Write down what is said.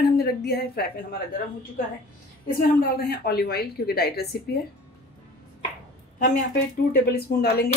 हमने रख दिया है, फ्राई पैन हमारा गर्म हो चुका है। इसमें हम डाल रहे हैं ऑलिव ऑयल, क्योंकि डाइट रेसिपी है। हम यहाँ पे 2 टेबल स्पून डालेंगे।